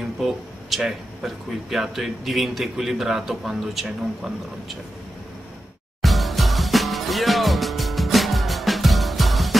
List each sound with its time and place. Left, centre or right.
0.2 s speech: centre
6.0 s music: centre